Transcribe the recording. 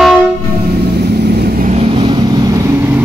(no speech)